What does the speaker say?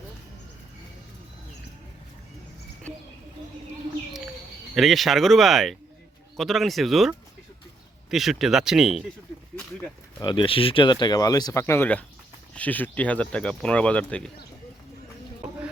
এটা কি সার গরু ভাই? কত টাকা নিচ্ছে হুজুর? 63। যাচ্ছি নি? 66,000 টাকা। ভালো হয়েছে পাকনা গরুটা। 66,000 টাকা 15 বাজার থেকে।